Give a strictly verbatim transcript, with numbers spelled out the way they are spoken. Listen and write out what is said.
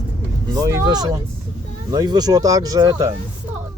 No i wyszło, no i wyszło tak, że ten.